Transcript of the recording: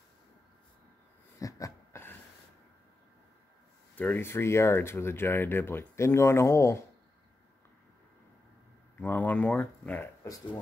33 yards with a giant Niblick. Didn't go in the hole. You want one more? All right, let's do one.